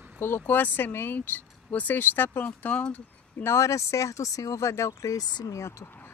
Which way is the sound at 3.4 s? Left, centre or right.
Left.